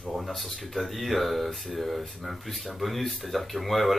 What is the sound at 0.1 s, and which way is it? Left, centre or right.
Speech, centre.